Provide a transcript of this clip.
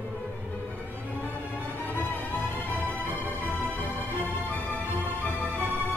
(no speech)